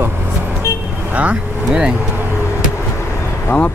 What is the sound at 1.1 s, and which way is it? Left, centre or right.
Speech, right.